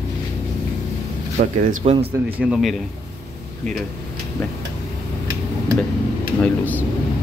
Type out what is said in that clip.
Para que después no estén diciendo, mire, mire, ve, ve, no hay luz.